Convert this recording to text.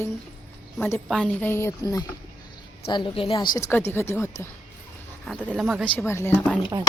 मध्ये पाणी काही येत नाही. चालू केले असेच कधी कधी होतं. आता त्याला मगाशी भरलेला पाणी पाहिजे.